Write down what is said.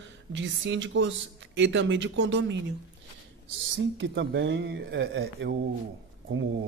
de síndicos e também de condomínio. Sim, que também eu, como